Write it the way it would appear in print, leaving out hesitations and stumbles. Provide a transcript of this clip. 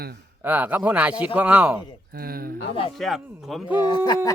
เออกับหัวหน้าชิดของเฮา แซ่บขม